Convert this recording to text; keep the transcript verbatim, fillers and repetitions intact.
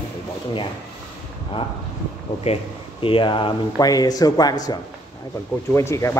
Phải bỏ trong nhà. Đó. Ok, thì à, mình quay sơ qua cái xưởng. Đấy, còn cô chú anh chị các bạn.